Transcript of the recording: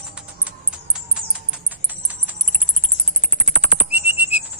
(no speech)